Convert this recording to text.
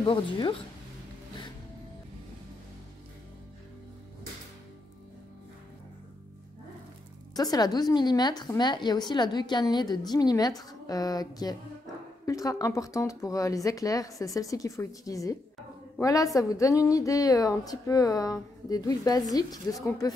Bordure. Ça c'est la 12 mm, mais il y a aussi la douille cannelée de 10 mm qui est ultra importante pour les éclairs, c'est celle-ci qu'il faut utiliser. Voilà, ça vous donne une idée un petit peu des douilles basiques de ce qu'on peut